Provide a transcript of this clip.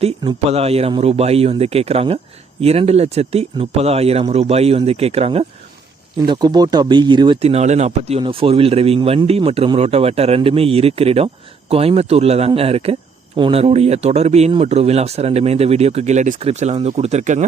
30,000 ரூபாய் வந்து கேட்குறாங்க. 2,30,000 ரூபாய் வந்து கேட்குறாங்க. இந்த குபோட்டா B2441 4 wheel driving வண்டி மற்றும் ரோட்டோவேட்டர் ரெண்டுமே இருக்கிற இடம் கோயம்புத்தூரில் தாங்க இருக்குது. ஓனருடைய தொடர்பு எண் மற்றும் விலாசம் ரெண்டுமே இந்த வீடியோக்கு கீழே டிஸ்கிரிப்ஷனில் வந்து கொடுத்துருக்கேங்க.